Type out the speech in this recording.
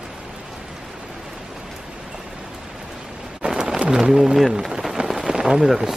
何も見えん。雨だけ。